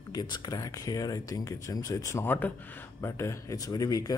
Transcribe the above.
gets crack here. I think it seems it's not, but it's very weak.